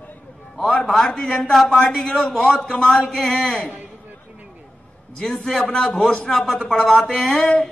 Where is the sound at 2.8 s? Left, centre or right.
Centre.